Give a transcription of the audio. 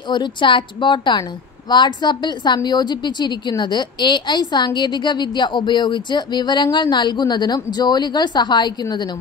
ഒരു ചാറ്റ്ബോട്ടാണ് വാട്സാപ്പിൽ സംയോജിപ്പിച്ചിരിക്കുന്നത്, AI സാങ്കേതികവിദ്യ ഉപയോഗിച്ച് വിവരങ്ങൾ നൽകുന്നതിനും ജോലികൾ സഹായിക്കുന്നതിനും.